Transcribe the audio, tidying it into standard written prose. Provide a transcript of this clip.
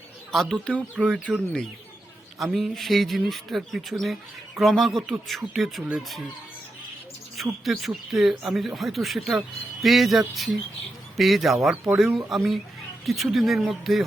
আদতেও প্রয়োজন নেই, আমি সেই জিনিসটার পিছনে ক্রমাগত ছুটে চলেছি। ছুটতে ছুটতে আমি হয়তো সেটা পেয়ে যাচ্ছি, পেয়ে যাওয়ার পরেও আমি কিছুদিনের মধ্যেই।